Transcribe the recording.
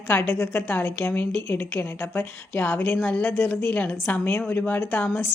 കടുകൊക്കെ താളിക്കാൻ വേണ്ടി എടുക്കുകയാണ് കേട്ടോ. അപ്പോൾ രാവിലെ നല്ല ധൃതിയിലാണ്, സമയം ഒരുപാട്.